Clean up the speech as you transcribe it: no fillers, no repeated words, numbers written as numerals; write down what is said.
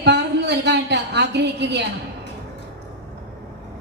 പകർന്നു നൽകാനായിട്ട് ആഗ്രഹിക്കുകയാണ്.